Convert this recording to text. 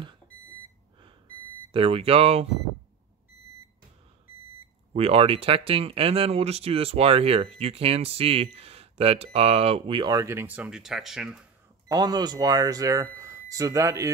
There we go. We are detecting, and then we'll just do this wire here. You can see that we are getting some detection on those wires there. So that is.